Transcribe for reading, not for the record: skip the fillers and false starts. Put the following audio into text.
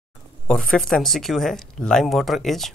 और fifth MCQ है lime water is.